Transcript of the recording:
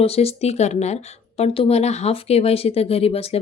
Process ती करणार, पण तुम्हाला हाफ KYC तर घरी बसल्या.